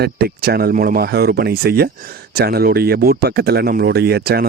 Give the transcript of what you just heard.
Tech channel மூலமாக விற்பனை செய்ய சேனலுடைய போர்ட் பக்கத்தில் நம்மளுடைய சேனல்.